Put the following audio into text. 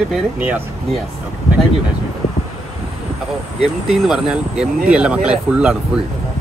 പേര്? Niyas. Niyas. Thank you. അപ്പോൾ MT എന്ന് പറഞ്ഞാൽ MT അല്ല മക്കളെ, ഫുള്ളാണ്, ഫുൾ.